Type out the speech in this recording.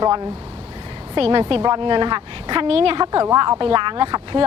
บรอนซ์ สีเหมือนสีบรอนซ์เงินนะคะ คันนี้เนี่ยถ้าเกิดว่าเอาไปล้างและขัดเคลือบ